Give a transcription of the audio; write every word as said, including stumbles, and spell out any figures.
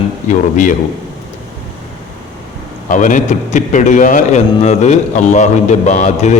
യുർദിയഹു. അവനെ തൃപ്തിപ്പെടുക എന്നത് അള്ളാഹുവിന്റെ ബാധ്യത.